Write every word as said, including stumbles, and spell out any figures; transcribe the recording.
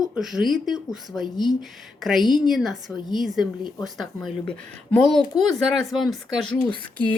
Жити у своїй країні, на своїй землі. Ось так, мої любі. Молоко, зараз вам скажу скільки.